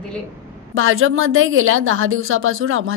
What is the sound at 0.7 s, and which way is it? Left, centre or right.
A woman's voice, right.